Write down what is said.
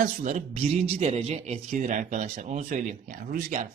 Suları birinci derece etkilidir arkadaşlar. Onu söyleyeyim. Yani rüzgar.